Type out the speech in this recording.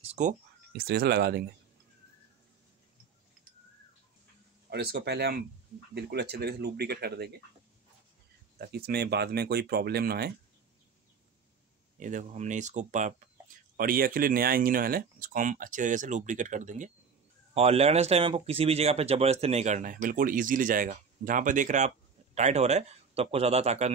इसको इस तरह से लगा देंगे और इसको पहले हम बिल्कुल अच्छे तरीके से लुब्रिकेट कर देंगे ताकि इसमें बाद में कोई प्रॉब्लम ना आए। ये देखो हमने इसको और ये एक्चुअली नया इंजन ऑयल है, इसको हम अच्छे तरीके से लुब्रिकेट कर देंगे। और लगाने से टाइम आपको किसी भी जगह पे ज़बरदस्ती नहीं करना है, बिल्कुल ईजीली जाएगा। जहाँ पे देख रहे हैं आप टाइट हो रहा है तो आपको ज़्यादा ताकत।